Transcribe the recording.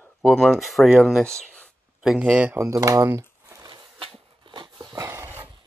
1 month free on this thing here on demand.